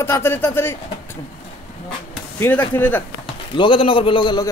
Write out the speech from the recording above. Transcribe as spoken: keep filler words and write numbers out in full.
তাড়াতাড়ি তাড়াতাড়ি। তিনে দেখ, তিনে দেখ, লগে তো নকরবে, লগে লগে।